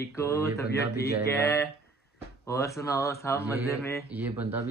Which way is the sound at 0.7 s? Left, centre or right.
Left.